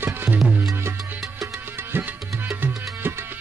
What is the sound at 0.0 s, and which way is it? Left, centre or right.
Music, right.